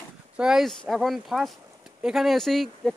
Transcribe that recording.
So guys, এখন first এখানে এসেই।